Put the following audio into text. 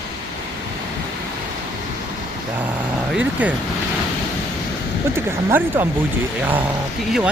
야, 이렇게 어떻게 한 마리도 안 보이지? 야, 이제.